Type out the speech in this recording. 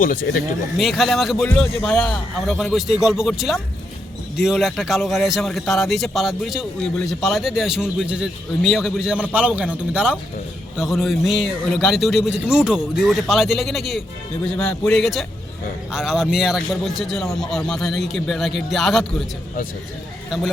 বলেছে এটা একটু বল। মেয়ে খালি আমাকে বললো যে ভাইয়া আমরা ওখানে বসে গল্প করছিলাম, দিয়ে হলো একটা কালো গাড়ি এসে আমাকে তাড়া দিয়েছে, পালাতে বলেছে। ওই বলেছে পালাতে, দিয়ে শিমুল বলছে যে ওই মেয়ে ওকে বলেছে আমরা পালাবো কেন, তুমি দাঁড়াও। তখন ওই মেয়ে হলো গাড়িতে উঠে বলছে তুমি উঠো, দিয়ে উঠে পালাতে লেগে নাকি মেয়ে বলছে ভাইয়া পড়ে গেছে। আর আবার মেয়ে আর একবার বলছে যে আমার ওর মাথায় নাকি কে র্যাকেট দিয়ে আঘাত করেছে। আচ্ছা আচ্ছা। তা আমি বললাম।